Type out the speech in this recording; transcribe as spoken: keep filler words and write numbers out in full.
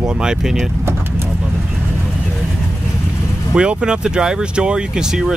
In my opinion. We open up the driver's door, you can see where